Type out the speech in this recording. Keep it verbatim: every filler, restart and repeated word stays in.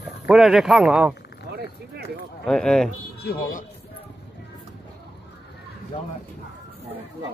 回来再看看啊。好嘞，随便聊。哎哎。记好了。将来。